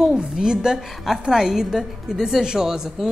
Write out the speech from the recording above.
Envolvida, atraída e desejosa, com